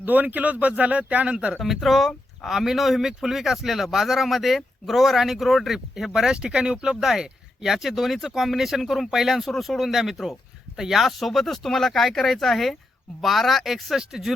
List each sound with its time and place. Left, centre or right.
0.0 s speech: right
1.5 s speech: centre